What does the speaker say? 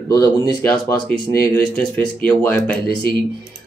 2019 के आसपास के इसने एक रेजिस्टेंस फेस किया हुआ है पहले से ही।